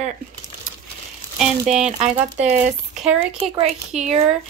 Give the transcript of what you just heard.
And then I got this carrot cake right here.